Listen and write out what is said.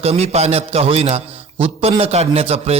कमी पाण्यात का होईना उत्पन्न काढण्याचा प्रयत्न.